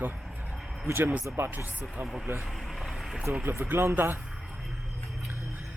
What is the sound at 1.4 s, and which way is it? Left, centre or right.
Speech, right.